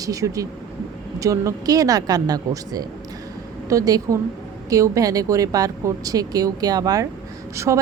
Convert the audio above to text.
শিশুটির জন্য কে না কান্না করছে। তো দেখুন, কেউ ভ্যানে করে পার করছে, কেউ কে আবার সবাই।